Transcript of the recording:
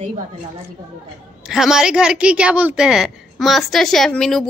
सही बात है, लाला जी का बेटा। हमारे घर की क्या बोलते हैं, मास्टर शेफ मीनू।